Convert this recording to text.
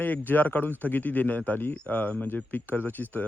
एक GR काढून स्थगिती देण्यात आली, म्हणजे पीक कर्जाची.